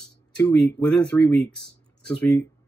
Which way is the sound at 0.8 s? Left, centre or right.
Centre.